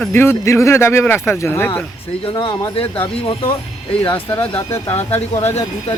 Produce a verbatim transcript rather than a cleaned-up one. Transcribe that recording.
দীর্ঘ দীর্ঘদিনের দাবি হবে রাস্তার জন্য, তাই তো? হ্যাঁ, সেই জন্য আমাদের দাবি মতো এই রাস্তাটা যাতে তাড়াতাড়ি করা যায়, দু।